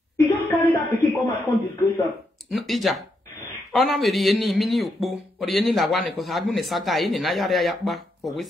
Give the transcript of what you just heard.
You just carry that pikin come out, come disgrace am. No, ija. Ona me ri eni mini okpo, ori eni la wa ni ko agun ne saga eni na yare ayapa for waste.